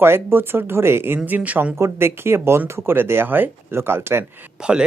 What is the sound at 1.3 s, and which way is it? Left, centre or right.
Speech, right.